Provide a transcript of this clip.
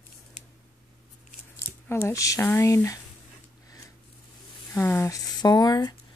All that shine. 4.